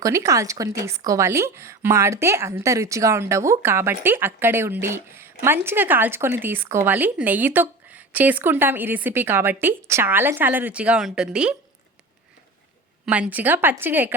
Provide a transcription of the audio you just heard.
కాల్చుకొని తీసుకోవాలి. మాడితే అంత రుచిగా ఉండవు కాబట్టి అక్కడే ఉండి మంచిగా కాల్చుకొని తీసుకోవాలి. నెయ్యితో చేసుకుంటాం ఈ రెసిపీ కాబట్టి చాలా చాలా రుచిగా ఉంటుంది. మంచిగా పచ్చిగా.